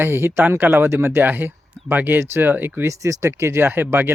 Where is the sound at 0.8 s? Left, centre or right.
Right.